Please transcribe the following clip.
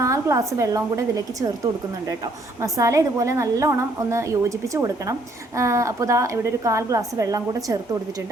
1/4 glass വെള്ളം കൂടെ ഇതിലേക്ക് ചേർത്ത് കൊടുക്കുന്നുണ്ട് കേട്ടോ. മസാല ഇതുപോലെ നല്ലോണം ഒന്ന് യോജിപ്പിച്ച് കൊടുക്കണം. അപ്പോൾ ദാ ഇവിടെ ഒരു 1/4 ഗ്ലാസ് വെള്ളം കൂടെ ചേർത്ത് കൊടുത്തിട്ടുണ്ട്.